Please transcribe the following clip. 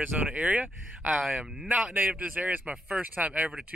Arizona area. I am not native to this area. It's my first time ever to